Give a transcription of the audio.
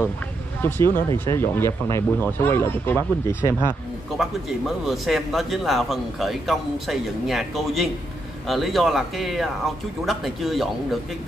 Chút xíu nữa thì sẽ dọn dẹp phần này, Bùi Hội sẽ quay lại cho cô bác quý anh chị xem ha. Cô bác quý anh chị mới vừa xem đó chính là phần khởi công xây dựng nhà cô Duyên. Lý do là cái ông chú chủ đất này chưa dọn được cái.